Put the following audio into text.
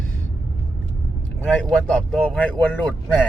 เพื่อให้อ้วนตอบโต้เพื่อให้อ้วนหลุดแหม